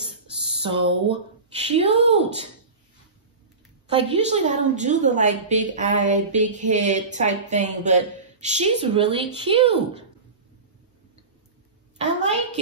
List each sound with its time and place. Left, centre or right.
0.4 s speech: centre
3.8 s a woman's voice: centre
12.0 s a sound: right